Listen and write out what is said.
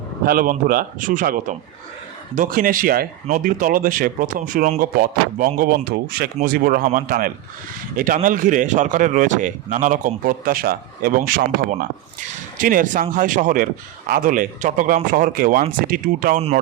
Hello বন্ধুরা, সুস্বাগতম। দক্ষিণ এশিয়ায় নদীর তলদেশে প্রথম সুড়ঙ্গ পথ বঙ্গবন্ধু শেখ মুজিবুর রহমান টানেল। এই টানেল ঘিরে সরকারের রয়েছে নানা রকম প্রত্যাশা এবং সম্ভাবনা। চীনের সাংহাই শহরের আদলে চট্টগ্রাম শহরকে one city two town.